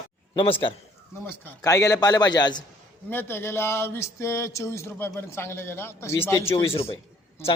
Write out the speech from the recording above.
नमस्कार. नमस्कार. काय गेल्या पालेभाज्या आज? मेथ्या गेल्या 20 ते 24 रुपयापर्यंत चांगल्या गेल्या. तशी 20 ते 24 रुपये.